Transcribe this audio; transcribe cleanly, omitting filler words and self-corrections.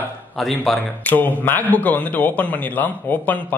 அதையும் பாருங்க. ஸோ மேக்புக்கை வந்துட்டு ஓப்பன் பண்ணிடலாம். ஓப்பன்